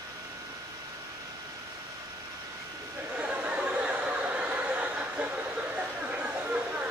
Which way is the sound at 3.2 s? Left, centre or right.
Centre.